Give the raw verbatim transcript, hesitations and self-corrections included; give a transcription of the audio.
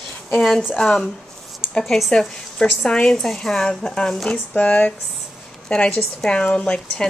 And, um, okay, so for science, I have um, these books that I just found like ten.